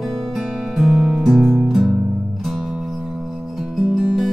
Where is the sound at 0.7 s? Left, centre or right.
Centre.